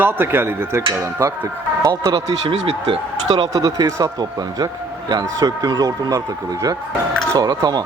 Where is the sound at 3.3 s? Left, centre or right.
Right.